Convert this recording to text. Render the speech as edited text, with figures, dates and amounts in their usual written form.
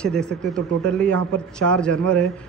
देख सकते हो। तो टोटली यहाँ पर 4 जानवर है।